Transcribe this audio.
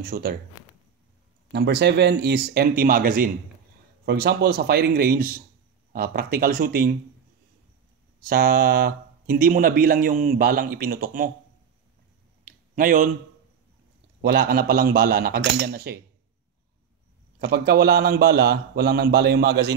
Shooter. Number 7 is empty magazine. For example, sa firing range, practical shooting, sa hindi mo nabilang yung balang ipinutok mo. Ngayon, wala ka na palang bala, nakaganyan na siya eh. Kapag ka wala nang bala, wala nang bala yung magazine.